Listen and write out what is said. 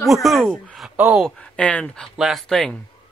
Woohoo! Oh, and last thing.